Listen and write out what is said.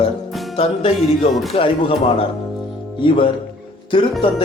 தந்தை இனிகோவுக்கு அறிமுகமானார். இவர் திருத்தந்தை.